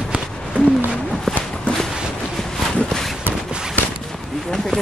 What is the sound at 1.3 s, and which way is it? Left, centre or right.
Walk, centre.